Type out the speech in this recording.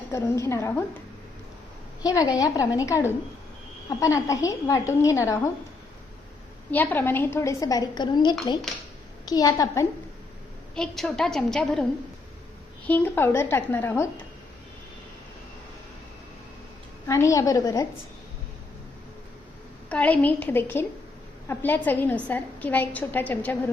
करून घेणार आहोत. हे बघा, याप्रमाणे काढून आपण आता हे वाटून घेणार आहोत. याप्रमाणे हे थोडेसे बारीक करून घेतले की यात आपण एक छोटा चमचा भरून हिंग पावडर टाकणार आहोत आणि याबरोबरच काळे मीठ देखील आपल्या चवीनुसार किंवा एक छोटा चमचा भरून.